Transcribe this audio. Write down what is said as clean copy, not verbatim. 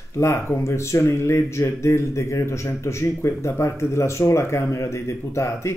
La conversione in legge del decreto 105 da parte della sola Camera dei Deputati.